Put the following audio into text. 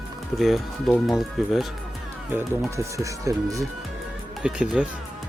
Buraya dolmalık biber ve domates çeşitlerimizi ekeceğiz.